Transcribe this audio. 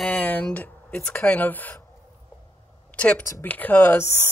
And it's kind of tipped because